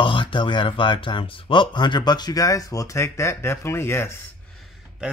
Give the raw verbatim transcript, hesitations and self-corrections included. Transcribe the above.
Oh, I thought we had a five times. Well, hundred bucks, you guys. We'll take that. Definitely, yes.